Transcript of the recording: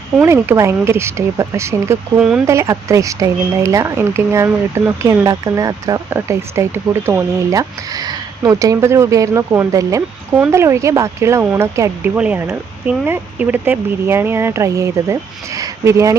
ഊണ് എനിക്ക് ഭയങ്കര ഇഷ്ടമായി. പക്ഷേ എനിക്ക് കൂന്തൽ അത്ര ഇഷ്ടമായിട്ടുണ്ടായില്ല. എനിക്ക് ഞാൻ വീട്ടിൽ നിന്നൊക്കെ ഉണ്ടാക്കുന്ന അത്ര ടേസ്റ്റായിട്ട് കൂടി തോന്നിയില്ല. 150 രൂപയായിരുന്നു കൂന്തലിന്. കൂന്തലൊഴികെ ബാക്കിയുള്ള ഊണൊക്കെ അടിപൊളിയാണ്. പിന്നെ ഇവിടുത്തെ ബിരിയാണിയാണ് ട്രൈ ചെയ്തത്. ബിരിയാണി.